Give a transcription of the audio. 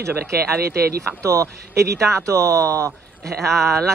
Perché avete di fatto evitato alla